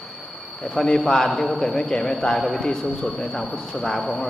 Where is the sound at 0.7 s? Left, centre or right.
Centre.